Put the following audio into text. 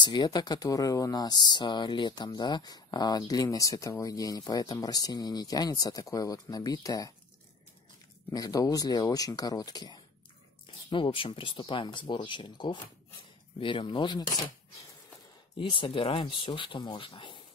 Света, который у нас летом, да, длинный световой день, поэтому растение не тянется, такое вот набитое. Междоузлия очень короткие. Ну, в общем, приступаем к сбору черенков. Берем ножницы и собираем все, что можно.